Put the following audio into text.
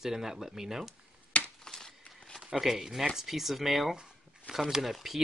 In that, let me know. Okay, next piece of mail comes in a